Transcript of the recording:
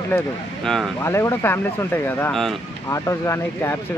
లేదు. వాళ్ళే కూడా ఫ్యామిలీస్ ఉంటాయి కదా, ఆటోస్ కానీ క్యాబ్స్.